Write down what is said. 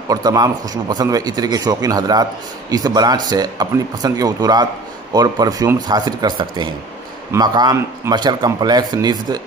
और तमाम खुशबू पसंद व इत्र के शौकीन हजरात इस ब्रांच से अपनी पसंद के उतूरात और परफ्यूम्स हासिल कर सकते हैं। मकाम मशल कम्प्लेक्स निज़्द।